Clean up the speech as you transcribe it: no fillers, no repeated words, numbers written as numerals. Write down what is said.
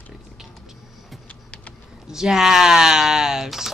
Yes!